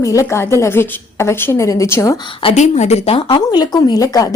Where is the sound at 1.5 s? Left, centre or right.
Left.